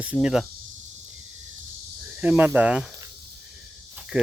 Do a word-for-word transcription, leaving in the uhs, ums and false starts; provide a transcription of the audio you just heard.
있습니다. 해마다.